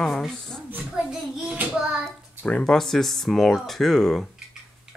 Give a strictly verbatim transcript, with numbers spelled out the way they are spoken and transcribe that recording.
Bus. Put the green bus. Green bus is small too.